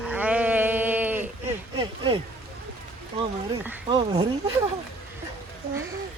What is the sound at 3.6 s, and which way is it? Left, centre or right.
Speech, centre.